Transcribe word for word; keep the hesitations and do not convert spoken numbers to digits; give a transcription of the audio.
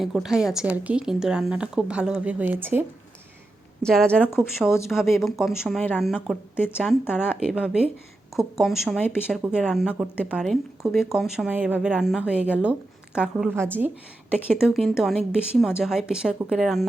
গোঠাই আছে আর কি, কিন্তু রান্নাটা খুব ভালোভাবে হয়েছে। যারা যারা খুব সহজভাবে এবং কম সময়ে রান্না করতে চান তারা এভাবে খুব কম সময়ে প্রেশার কুকারে রান্না করতে পারেন। খুবই কম সময়ে এভাবে রান্না হয়ে গেল কাঁকরোল ভাজি। এটা খেতেও কিন্তু অনেক বেশি মজা হয় প্রেশার কুকারে রান্না।